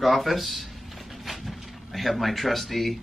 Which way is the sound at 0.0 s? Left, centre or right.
Centre.